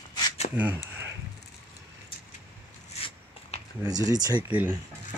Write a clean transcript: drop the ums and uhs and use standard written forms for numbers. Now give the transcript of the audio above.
Recycle.